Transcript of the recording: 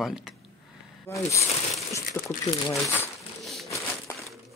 Что такое пивайс?